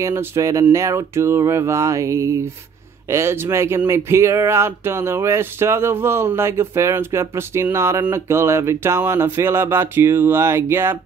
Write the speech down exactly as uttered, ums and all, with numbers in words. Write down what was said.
In a straight and narrow to revive. It's making me peer out on the rest of the world like a fair and square pristine, not a nickel. Every time when I feel about you, I get.